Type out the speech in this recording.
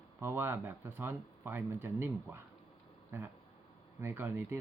เพราะว่าแบบสะท้อนไฟมันจะนิ่มกว่า นะฮะ ในกรณีที่